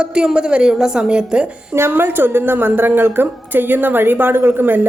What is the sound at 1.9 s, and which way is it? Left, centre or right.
A woman's voice, right.